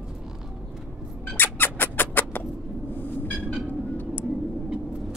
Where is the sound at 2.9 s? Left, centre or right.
Left.